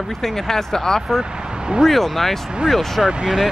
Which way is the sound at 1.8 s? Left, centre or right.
Centre.